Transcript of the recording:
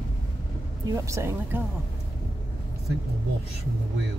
You're upsetting the car. I think the wash from the wheel.